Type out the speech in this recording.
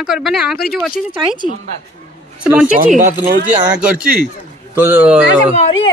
ମାନେ ଆଁ କରି ଯୋଉ ଅଛି, ସେ ଚାହିଁଛି, ସେ ବଞ୍ଚିଛି। ବାତ ନଉଛି, ଆଁ କରିଛି ତ।